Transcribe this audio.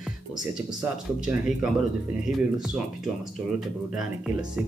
Usiache kusubscribe channel hii kama bado hujafanya hivyo, ili usiwe unapitwa na mastori yote ya burudani kila siku.